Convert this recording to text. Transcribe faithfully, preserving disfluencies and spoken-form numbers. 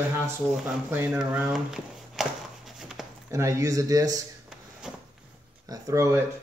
Hassle if I'm playing it around and I use a disc, I throw it.